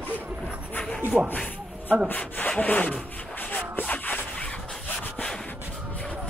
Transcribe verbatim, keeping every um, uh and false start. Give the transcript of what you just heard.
Igwa. Aga.